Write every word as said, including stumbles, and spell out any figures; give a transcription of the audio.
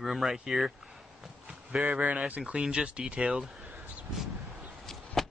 Room right here. Very, very nice and clean, just detailed.